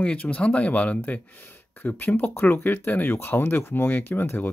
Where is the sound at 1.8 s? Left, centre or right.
Left.